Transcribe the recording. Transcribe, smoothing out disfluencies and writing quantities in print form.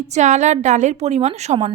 চাল আর ডালের পরিমাণ সমান।